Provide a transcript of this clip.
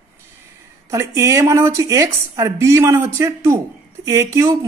তাহলে এ মানে হচ্ছে এক্স আর বি মানে হচ্ছে 2, এ কিউব।